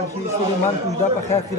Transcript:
کی سلیمان کوژدہ پخیار۔